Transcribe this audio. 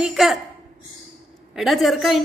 എടാ ചെറുക്ക.